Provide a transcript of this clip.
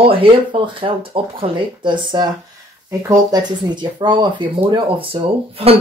Heel veel geld opgelicht. Dus ik hoop dat is niet je vrouw of je moeder of zo.